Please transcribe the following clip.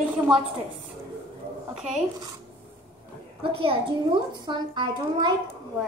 You can watch this, okay? Makayla, do you know what song I don't like? What?